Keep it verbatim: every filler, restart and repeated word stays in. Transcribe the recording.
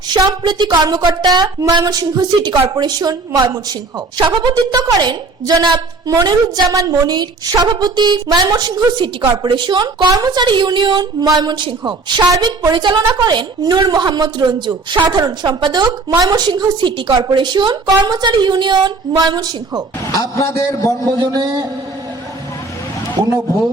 সম্প্রতি কর্মকর্তা, Mymensingh city corporation, Mymensingh. সভাপতিত্ব করেন জনাব মনিরুজ্জামান মনির, সভাপতি, ময়মনসিংহ সিটি কর্পোরেশন কর্মচারী ইউনিয়ন, ময়মনসিংহ। সার্বিক পরিচালনা করেন নূর মোহাম্মদ রঞ্জু, সাধারণ সম্পাদক, ময়মনসিংহ সিটি কর্পোরেশন কর্মচারী ইউনিয়ন, ময়মনসিংহ। আপনাদের বনভোজনে কোনো ভুল।